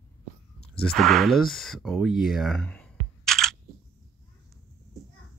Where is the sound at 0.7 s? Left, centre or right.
Centre.